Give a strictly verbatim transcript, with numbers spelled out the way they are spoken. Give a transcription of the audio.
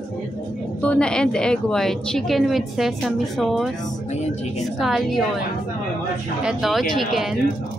Tuna and egg white. Chicken with sesame sauce. Ayan, chicken. Scallion. Ito, chicken.